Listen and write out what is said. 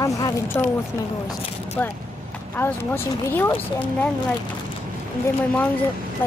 I'm having trouble with my voice, but I was watching videos and then my mom's.